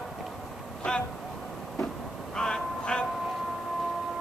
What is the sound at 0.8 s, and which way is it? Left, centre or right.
Speech, centre.